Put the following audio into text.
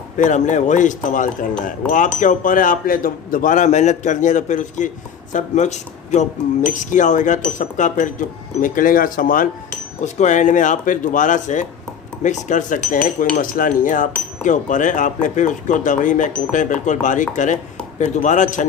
फिर हमने वही इस्तेमाल करना है। वो आपके ऊपर है, आपने दोबारा मेहनत करनी है तो फिर उसकी सब मिक्स जो मिक्स किया होएगा तो सबका फिर जो निकलेगा सामान उसको एंड में आप फिर दोबारा से मिक्स कर सकते हैं, कोई मसला नहीं है, आपके ऊपर है। आपने फिर उसको दवरी में कूटें, बिल्कुल बारीक करें, फिर दोबारा छन्नी।